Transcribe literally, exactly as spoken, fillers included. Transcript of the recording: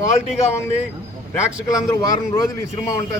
క్వాలిటీగా ఉంది. ప్రేక్షకులందరూ వారం రోజులు ఈ సినిమా ఉంటుంది.